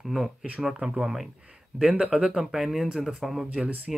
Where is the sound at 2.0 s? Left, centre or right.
Right.